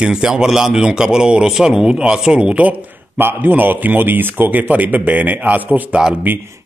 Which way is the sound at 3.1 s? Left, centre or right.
Right.